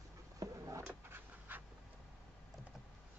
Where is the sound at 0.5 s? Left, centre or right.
Right.